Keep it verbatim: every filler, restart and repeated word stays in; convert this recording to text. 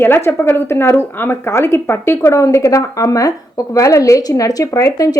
ఎలా చెప్పగలుగుతున్నారు? ఆమె కాలికి పట్టీ కూడా ఉంది కదా, ఆమె ఒకవేళ లేచి నడిచే ప్రయత్నం.